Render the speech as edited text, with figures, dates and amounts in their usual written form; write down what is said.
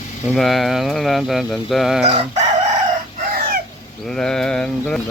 Tan, tan, tan, tan, tan.